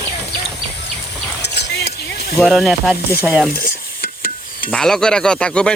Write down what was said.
গরনে ভাত দিছায়াম। ভালো করে কথা কবে।